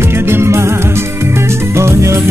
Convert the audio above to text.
Dị mma, onye obi.